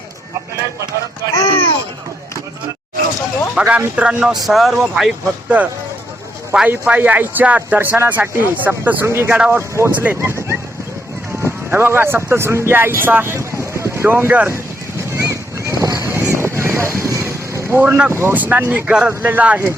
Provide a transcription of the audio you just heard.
बघा मित्रांनो, सर्व भाविक भक्त पायी पायी आईच्या दर्शनासाठी सप्तशृंगी गडावर पोहोचलेत. हे बघा, सप्तशृंगी आईचा डोंगर पूर्ण घोषणांनी गरजलेला आहे.